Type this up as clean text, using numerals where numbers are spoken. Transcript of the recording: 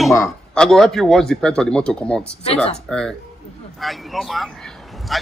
Ma, I go help you wash the paint of the motor comot so that. Are you normal?